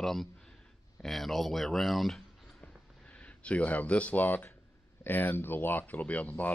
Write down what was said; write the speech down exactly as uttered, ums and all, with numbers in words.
And all the way around. So you'll have this lock and the lock that'll be on the bottom.